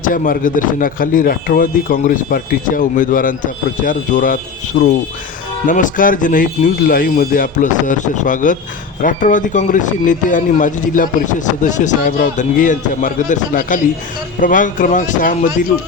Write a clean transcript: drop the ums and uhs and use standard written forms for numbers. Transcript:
च्या मार्गदर्शनाखाली राष्ट्रवादी काँग्रेस पार्टीच्या उमेदवारांचा प्रचार जोरात सुरू. नमस्कार, जनहित न्यूज लाईव्हमध्ये आपलं सहर्ष स्वागत. राष्ट्रवादी काँग्रेसचे नेते आणि माजी जिल्हा परिषद सदस्य साहेबराव धनगे यांच्या मार्गदर्शनाखाली प्रभाग क्रमांक 6मधील.